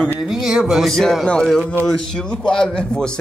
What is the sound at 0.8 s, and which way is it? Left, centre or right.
Speech, centre.